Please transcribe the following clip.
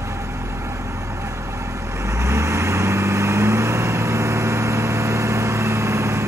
(no speech)